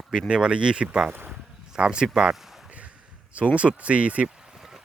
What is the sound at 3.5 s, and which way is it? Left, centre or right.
Speech, right.